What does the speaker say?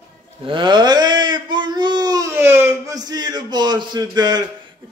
Allez, bonjour, voici le boss del.